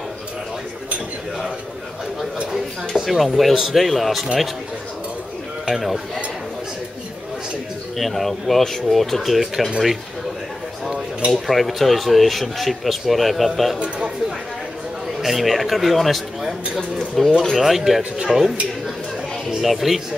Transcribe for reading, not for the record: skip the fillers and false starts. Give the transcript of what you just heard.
They were on Wales Today last night. I know. You know, Welsh Water, Dŵr Cymru, no privatisation, cheapest whatever, but anyway, I gotta be honest, the water that I get at home, lovely.